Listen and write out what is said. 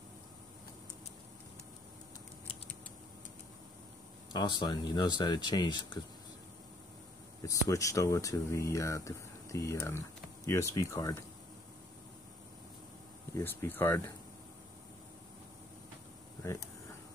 Also, and you notice that it changed because it switched over to the USB card. USB card, right?